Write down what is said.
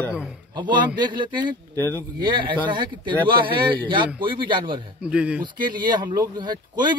अब वो हम देख लेते हैं। ये ऐसा है कि तेंदुआ है या कोई भी जानवर है, उसके लिए हम लोग जो है कोई।